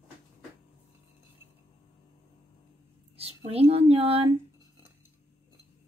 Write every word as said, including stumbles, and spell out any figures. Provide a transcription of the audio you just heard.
Spring onion.